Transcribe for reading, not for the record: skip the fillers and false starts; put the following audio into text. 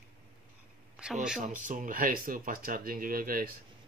Samsung. Oh, Samsung guys, tuh fast charging juga guys.